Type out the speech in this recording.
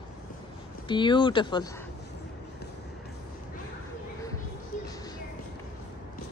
Beautiful.